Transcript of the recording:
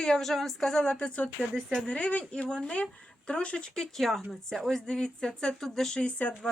Я вже вам сказала, 550 гривень, і вони трошечки тягнуться. Ось дивіться, це тут де 62.